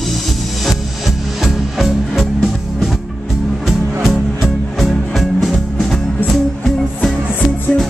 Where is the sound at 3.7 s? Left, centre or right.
Centre.